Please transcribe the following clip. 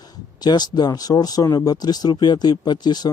જસદણ 1632 રૂપિયાથી 2500.